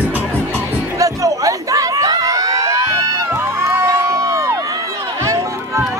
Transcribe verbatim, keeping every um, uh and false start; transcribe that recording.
Let's go,